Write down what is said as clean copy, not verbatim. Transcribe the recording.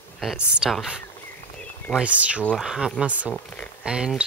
That stuff wastes your heart muscle and